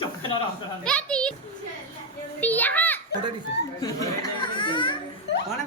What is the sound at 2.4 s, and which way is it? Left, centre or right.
A woman's voice, centre.